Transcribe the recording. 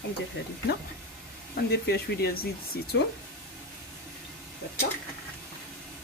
ندير هذه هنا، غندير فيها شوية ديال زيت الزيتون هكا.